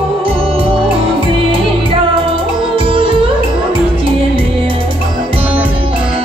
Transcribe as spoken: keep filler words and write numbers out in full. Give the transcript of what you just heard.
Vì đâu lứa đôi chia lìa.